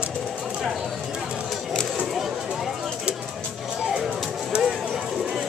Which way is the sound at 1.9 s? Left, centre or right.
Centre.